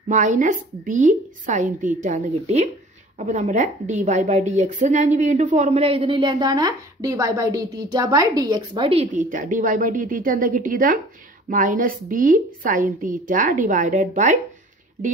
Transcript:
Minus B sine theta എന്ന് കിട്ടി. അപ്പോൾ നമ്മുടെ dy by dx, ഞാൻ ഇനി വീണ്ടും ഫോർമുല എഴുതുന്നില്ല. എന്താണ്? Dy by d theta by dx by d theta. Dy by d theta എന്താ കിട്ടിയത്? Minus b sine theta divided by.